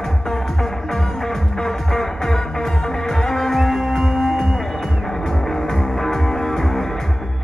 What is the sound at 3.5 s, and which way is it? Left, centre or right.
Music, centre.